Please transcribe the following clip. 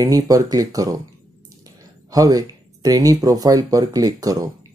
Trainee પર click કરો. હવે ટ્રેની પ્રોફાઇલ પર ક્લિક કરો.